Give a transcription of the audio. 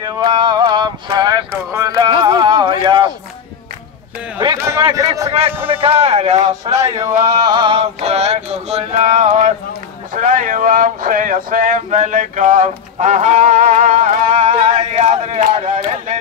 העם שכולו. רירט זיך אוועק, רירט זיך אוועק פון די קאר. אשרי העם שכולו, אשרי העם שהשם אלוקיו.